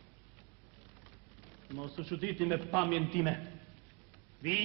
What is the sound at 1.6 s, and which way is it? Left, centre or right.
A man's voice, centre.